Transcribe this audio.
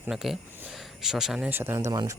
আপনাকে শ্মশানে সাধারণত মানুষ।